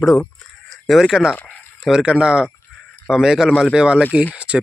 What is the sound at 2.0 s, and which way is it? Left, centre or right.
A man's voice, right.